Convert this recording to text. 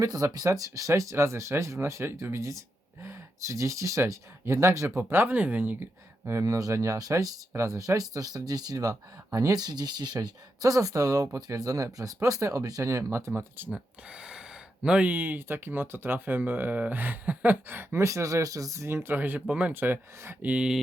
To zapisać 6 razy 6 równa się, i tu widzicie, 36. Jednakże poprawny wynik mnożenia 6 razy 6 to 42, a nie 36, co zostało potwierdzone przez proste obliczenie matematyczne. No i takim oto trafem myślę, że jeszcze z nim trochę się pomęczę i